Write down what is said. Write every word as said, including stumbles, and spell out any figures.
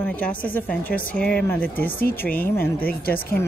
Jocelyn's Adventures here. I'm on the Disney Dream, and they just came